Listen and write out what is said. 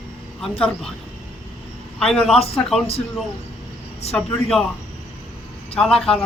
అంతర్భాగం. ఆయన రాష్ట్ర కౌన్సిల్లో సభ్యుడిగా చాలా కాలం.